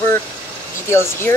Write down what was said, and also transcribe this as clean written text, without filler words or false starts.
Details here.